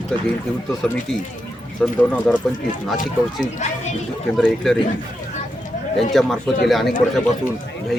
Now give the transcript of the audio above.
जयंती उत्सव समिती सन 2025 नाशिक औष्णिक विद्युत केंद्र एकलहरे यांच्यामार्फत गेल्या अनेक वर्षापासून ह्या.